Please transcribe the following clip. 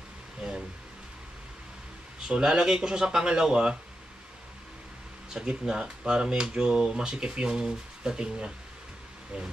Ayan. So, lalagay ko siya sa pangalawa, sa gitna, para medyo masikip yung dating niya. Ayan.